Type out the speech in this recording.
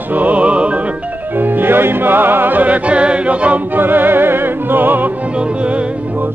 Y hoy, madre, que lo comprendo, no tengo.